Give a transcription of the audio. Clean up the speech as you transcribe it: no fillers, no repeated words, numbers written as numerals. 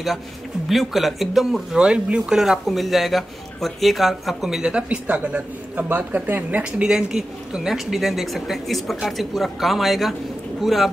Blue colour, एकदम royal blue colour आपको मिल जाएगा और एक आपको मिल जाता है पिस्ता कलर। अब बात करते हैं नेक्स्ट डिजाइन की, तो नेक्स्ट डिजाइन देख सकते हैं इस प्रकार से पूरा काम आएगा। पूरा आप।